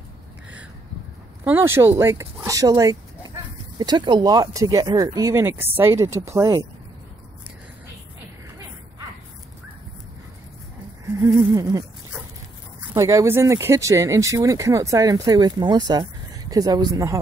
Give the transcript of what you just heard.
Well, no, she'll like, it took a lot to get her even excited to play. Like, I was in the kitchen and she wouldn't come outside and play with Melissa because I was in the house.